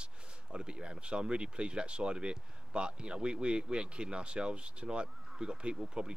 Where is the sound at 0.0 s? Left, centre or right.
Right.